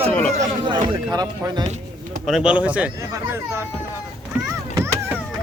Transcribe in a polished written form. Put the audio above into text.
বলো। খারাপ হয় নাই, অনেক ভালো হয়েছে।